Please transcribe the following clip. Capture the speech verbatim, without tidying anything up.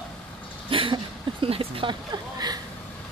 Nice car.